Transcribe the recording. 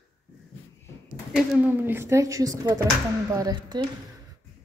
Ev ümumilikdə 200 kvadratdan ibarətdir.